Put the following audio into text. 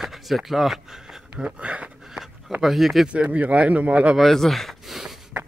Ist ja klar. Aber hier geht's irgendwie rein normalerweise.